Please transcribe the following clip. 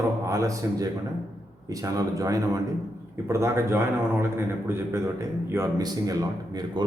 ఆలస్యం చేయకుండా ఈ ఛానల్ జాయిన్ అవ్వండి. ఇప్పటిదాకా జాయిన్ అవ్వని వాళ్ళకి నేను ఎప్పుడు చెప్పేది ఒకటే, you are missing a lot. మీరు.